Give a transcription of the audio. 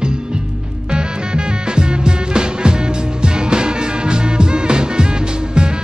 (no speech)